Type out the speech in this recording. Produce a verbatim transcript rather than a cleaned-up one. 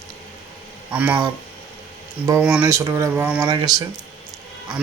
আমার বাবা মা নেই, ছোটোবেলায় বাবা মারা গেছে।